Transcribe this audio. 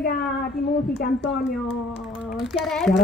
Di musica Antonio Chiarelli.